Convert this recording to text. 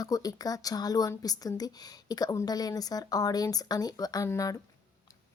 నాకు ఇక చాలు అనిపిస్తుంది. ఇక ఉండలేను సార్ ఆడియన్స్ అని అన్నాడు.